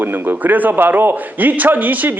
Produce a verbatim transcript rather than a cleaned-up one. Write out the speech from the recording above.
있는 거예요. 그래서 바로 이천이십이